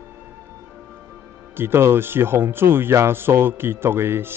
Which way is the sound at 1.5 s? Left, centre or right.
Right.